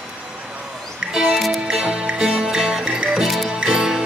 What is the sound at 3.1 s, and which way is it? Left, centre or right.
Music, centre.